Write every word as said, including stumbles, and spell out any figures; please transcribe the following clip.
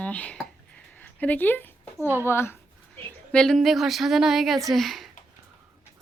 দেখি, ও বাবা, বেলুন দিয়ে ঘর সাজানো হয়ে গেছে।